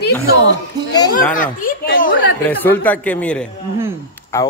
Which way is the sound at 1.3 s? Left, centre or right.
Left.